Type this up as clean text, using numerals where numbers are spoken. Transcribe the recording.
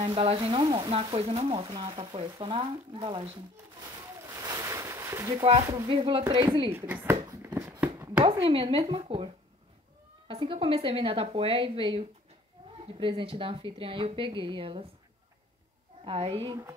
Na embalagem não mostra, na coisa não mostra, na Tupperware, só na embalagem. De 4,3 litros. Igualzinha mesmo, mesma cor. Assim que eu comecei a vender a Tupperware, veio de presente da anfitriã e eu peguei elas. Aí,